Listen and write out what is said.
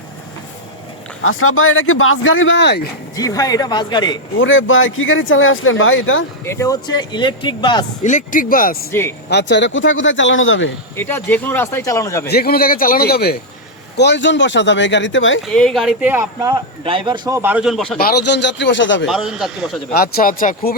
আশরাফ ভাই, এটা কি বাস গাড়ি ভাই? জি ভাই, এটা বাস গাড়ি। ওরে ভাই, কি গাড়ি চালিয়ে আসলেন ভাই এটা? এটা হচ্ছে electric bus. Electric bus? জি। আচ্ছা, এটা কোথায় কোথায় চালানো যাবে? এটা যে কোনো রাস্তায় চালানো যাবে। যে কোনো জায়গায় চালানো যাবে। কয়জন বসা যাবে এই গাড়িতে ভাই? এই গাড়িতে আপনার ড্রাইভার সহ 12 জন বসা যাবে। 12 জন যাত্রী বসা যাবে। 12 জন যাত্রী বসা যাবে। আচ্ছা আচ্ছা, খুব।